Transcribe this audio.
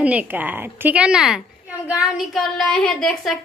का, ठीक है ना। हम गांव निकल रहे हैं, देख सकते।